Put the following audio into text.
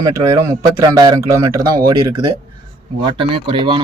Kilometre வெறும் 32,000 kilometre தான் ஓடி இருக்குது. ஓட்டமே குறைவான.